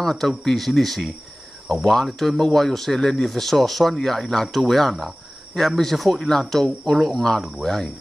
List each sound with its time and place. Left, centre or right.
0.0 s speech: centre